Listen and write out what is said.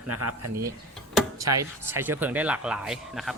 นะครับคันนี้ ใช้เชื้อเพลิงได้หลากหลายนะครับ